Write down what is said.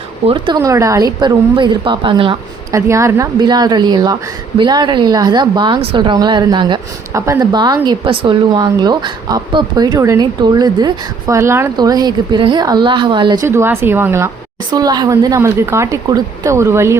ஒருத்தவங்களோட அழைப்பை ரொம்ப எதிர்பார்ப்பாங்களாம். அது யாருன்னா பிலால் ரலியல்லாஹ். பிலால் ரலியல்லாஹ் தான் பாங் சொல்கிறவங்களா இருந்தாங்க. அப்போ அந்த பாங் எப்போ சொல்லுவாங்களோ அப்போ போயிட்டு உடனே தொழுது ஃபர்லான தொழுகைக்கு பிறகு அல்லாஹ் அழைச்சி துவா செய்வாங்களாம். ரசூலுல்லாஹ் வந்து நம்மளுக்கு காட்டி கொடுத்த ஒரு வழி.